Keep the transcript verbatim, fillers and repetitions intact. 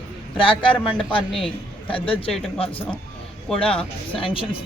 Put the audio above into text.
ప్రాకార మండపాన్ని పెద్దది చేయడం కోసం కూడా శాంక్షన్స్.